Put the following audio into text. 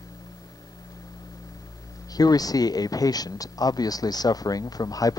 Here we see a patient obviously suffering from